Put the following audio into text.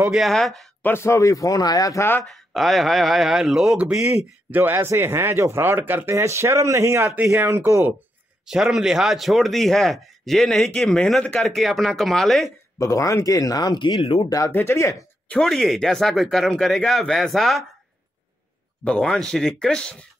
हो गया है। परसों भी फोन आया था, आय हाय हाय हाय, लोग भी जो ऐसे हैं जो फ्रॉड करते हैं, शर्म नहीं आती है उनको, शर्म लिहाज छोड़ दी है। ये नहीं कि मेहनत करके अपना कमा ले, भगवान के नाम की लूट डालते हैं। चलिए छोड़िए, जैसा कोई कर्म करेगा वैसा भगवान श्री कृष्ण।